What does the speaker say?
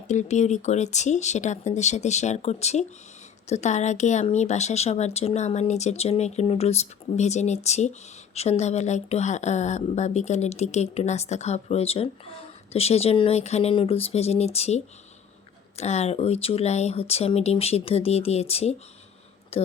Apple puree করেছি, সেটা আপনাদের সাথে শেয়ার করছি। তো তার আগে আমি বাসার সবার জন্য, আমার নিজের জন্য একটু নুডলস ভেজে নিচ্ছি। সন্ধ্যাবেলা একটু বা বিকালের দিকে একটু নাস্তা খাওয়া প্রয়োজন, তো সেজন্য এখানে নুডলস ভেজে নিচ্ছি। আর ওই চুলায় হচ্ছে আমি ডিম সিদ্ধ দিয়ে দিয়েছি। তো।